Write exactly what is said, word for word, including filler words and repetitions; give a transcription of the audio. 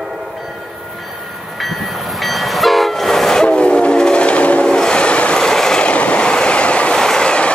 (no speech)